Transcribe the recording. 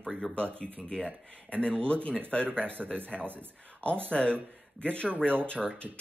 For your buck you can get, and then looking at photographs of those houses. Also, get your realtor to